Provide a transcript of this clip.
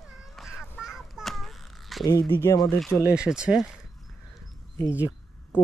এই দিকে আমাদের চলে এসেছে এই যে।